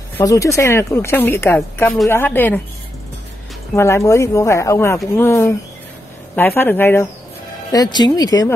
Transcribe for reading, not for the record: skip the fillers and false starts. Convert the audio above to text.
Mặc dù chiếc xe này cũng được trang bị cả cam lùi AHD này, mà lái mới thì có phải ông nào cũng lái phát được ngay đâu. Nên chính vì thế mà.